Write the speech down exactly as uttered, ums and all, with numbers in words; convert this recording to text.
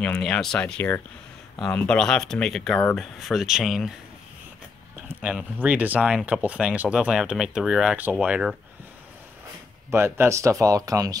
You know, on the outside here. Um, but I'll have to make a guard for the chain and redesign a couple things. I'll definitely have to make the rear axle wider. But that stuff all comes.